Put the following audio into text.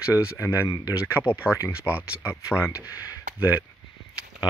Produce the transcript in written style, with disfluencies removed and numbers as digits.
And then there's a couple parking spots up front that